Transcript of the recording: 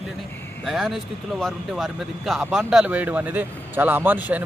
దయానీయ స్థితిలో వారు ఉంటే వారి మీద ఇంకా అభాండాలు వేయడం అనేది చాలా అమానుషమైన.